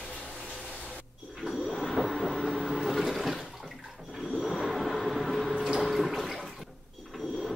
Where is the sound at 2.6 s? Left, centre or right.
Centre.